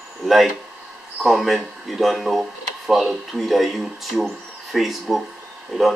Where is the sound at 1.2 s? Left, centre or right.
Centre.